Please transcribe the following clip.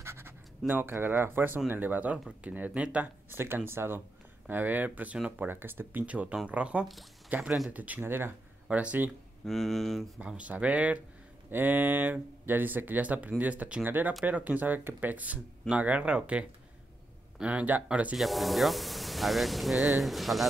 Tengo que agarrar a fuerza un elevador porque neta estoy cansado. A ver, presiono por acá este pinche botón rojo. Ya préndete, chingadera. Ahora sí. Vamos a ver. Ya dice que ya está prendida esta chingadera, pero quién sabe qué pex. ¿No agarra o qué? Ya, ahora sí ya prendió. A ver qué jalada.